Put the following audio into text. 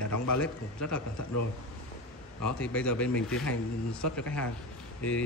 Đóng pallet cũng rất là cẩn thận rồi. Đó, thì bây giờ bên mình tiến hành xuất cho khách hàng. Thì.